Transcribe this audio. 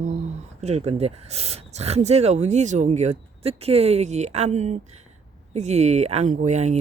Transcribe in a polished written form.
그럴 건데 참 제가 운이 좋은 게 어떻게 여기 안고양이.